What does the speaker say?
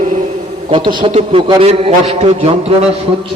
কত শত প্রকারের কষ্ট যন্ত্রণা সহ্য।